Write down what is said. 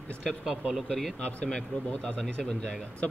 Steps को आप follow करिए, आपसे मैक्रो बहुत आसानी से बन जाएगा।